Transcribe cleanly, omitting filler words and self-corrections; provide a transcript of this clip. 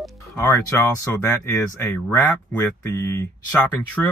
All right, y'all, so that is a wrap with the shopping trip.